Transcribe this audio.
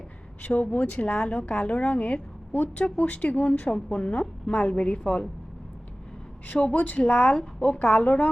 সবুজ, লাল ও কালো রঙের উচ্চ পুষ্টিগুণ সম্পন্ন মালবেরি ফল। সবুজ, লাল ও কালো রঙ।